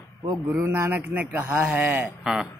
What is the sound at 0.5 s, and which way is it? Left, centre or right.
Speech, right.